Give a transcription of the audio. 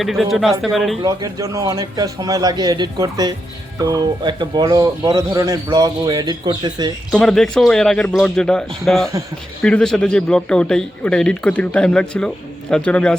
এডিটের জন্য আসতে পারিনি। ব্লগের জন্য অনেকটা সময় লাগে এডিট করতে, তো একটা বড় বড় ধরনের ব্লগ ও এডিট করতেছে। তোমরা দেখছো এর আগের ব্লগ যেটা, সেটা পিটুদের সাথে যে ব্লগটা, ওটা এডিট করতে একটু টাইম লাগছিল, তার জন্য আমি।